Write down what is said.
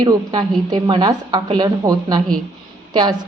रूप नाही, ते मनास आकलन होत नाही. त्यास.